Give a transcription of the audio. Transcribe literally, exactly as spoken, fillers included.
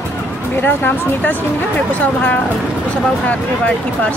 मेरा नाम सुनीता सिंह है, मैं कुशाभाऊ ठाकरे वार्ड की पार्षद।